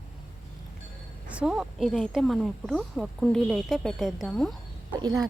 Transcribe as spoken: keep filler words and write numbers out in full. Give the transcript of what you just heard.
So ఇదైతే మనం ఇప్పుడు ఒక కుండీలో అయితే పెట్టేద్దాము. ఇలా.